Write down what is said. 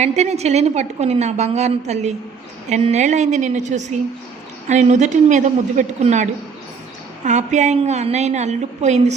వెంటనే చెల్లిని పట్టుకొని, నా బంగారం తల్లి, ఎన్నేళ్ళయింది నిన్ను చూసి అని నుదుటి మీద ముద్దు పెట్టుకున్నాడు. ఆప్యాయంగా అన్నయ్యని అల్లుకుపోయింది.